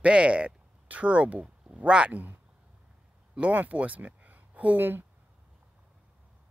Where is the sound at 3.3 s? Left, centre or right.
Right.